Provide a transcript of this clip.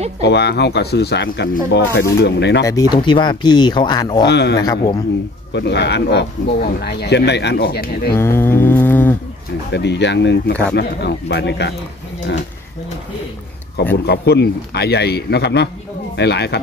เพราะว่าเฮาก็สื่อสารกันบ่ค่อยรู้เรื่องปานใดเนาะ แต่ดีตรงที่ว่าพี่เขาอ่านออกนะครับผม เพิ่นก็อ่านออก บ่เว้าหลาย เขียนได้อ่านออก เขียนให้เลย ก็ดีอย่างหนึ่งนะครับเนาะ เอา บาดนี้ก็ขอบคุณขอบคุณอาใหญ่เนาะครับเนาะ หลายๆ ครับ